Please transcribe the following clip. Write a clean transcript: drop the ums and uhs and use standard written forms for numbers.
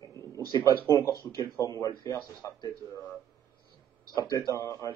On ne sait pas trop encore sous quelle forme on va le faire. Ce sera peut-être un